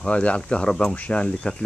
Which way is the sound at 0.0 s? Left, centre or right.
Left.